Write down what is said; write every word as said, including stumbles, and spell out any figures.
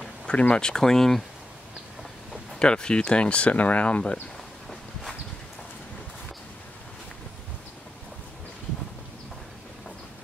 Pretty much clean. Got a few things sitting around, but.